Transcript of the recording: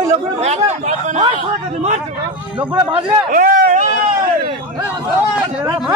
লোকগুলো বাঁচবে।